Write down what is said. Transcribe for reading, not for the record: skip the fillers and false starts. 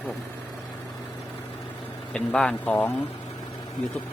ผม เป็นบ้านของ ยูทูบ